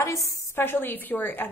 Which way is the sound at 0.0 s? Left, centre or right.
Left.